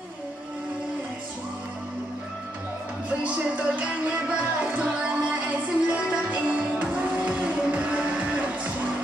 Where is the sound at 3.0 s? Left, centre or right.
Centre.